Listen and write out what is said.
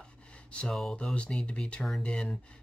So those need to be turned in.